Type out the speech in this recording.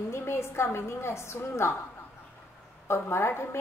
हिंदी में इसका मीनिंग है सूंघना और मराठी में।